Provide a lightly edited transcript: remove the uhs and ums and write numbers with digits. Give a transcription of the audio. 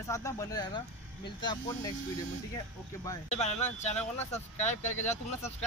साथ ना बने रहना, मिलते हैं आपको नेक्स्ट वीडियो में, ठीक है। Okay bye. ना चैनल को ना सब्सक्राइब करके जाओ, तुम ना सब्सक्राइब।